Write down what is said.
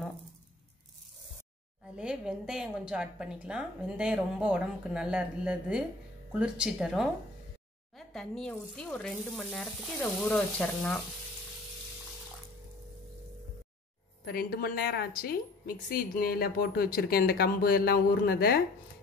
அதிலே வெந்தயம் கொஞ்சம் ஆட் பண்ணிக்கலாம். வெந்தயம் ரொம்ப உடம்புக்கு நல்லது, குளிர்ச்சி தரும். தண்ணியை ஊற்றி ஒரு 2 மணி நேரத்துக்கு இதை ஊற வச்சிடலாம். இப்போ 2 மணி நேரம் ஆச்சு. மிக்சியில் போட்டு வச்சுருக்கேன் இந்த கம்பு எல்லாம் ஊறினதை.